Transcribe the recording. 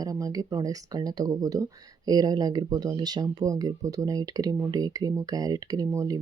ಆರಾಮಾಗಿ ಪ್ರಾಡಕ್ಟ್ಸ್ಗಳನ್ನ ತೊಗೋಬೋದು. Hair oil ಆಗಿರ್ಬೋದು, ಹಾಗೆ ಶಾಂಪೂ ಆಗಿರ್ಬೋದು, night cream, day cream, carrot cream, lip.